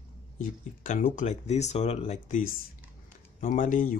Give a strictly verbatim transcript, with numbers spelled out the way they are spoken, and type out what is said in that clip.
You, it can look like this or like this. Normally you